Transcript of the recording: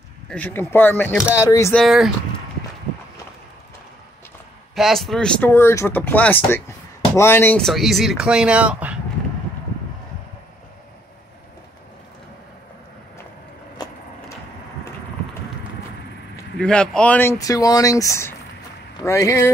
There's your compartment and your batteries there. Pass-through storage with the plastic lining, so easy to clean out. You have awning, two awnings right here.